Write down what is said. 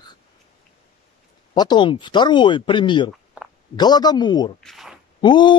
Потом второй пример. Голодомор. О,